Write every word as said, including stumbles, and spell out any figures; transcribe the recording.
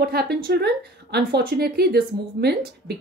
What happened, children? Unfortunately, this movement